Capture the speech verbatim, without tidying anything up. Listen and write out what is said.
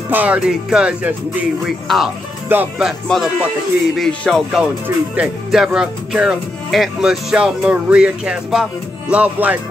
Party, cause yes indeed we are the best motherfucking T V show going today. Deborah, Carol, Aunt Michelle, Maria Casper, Love Life.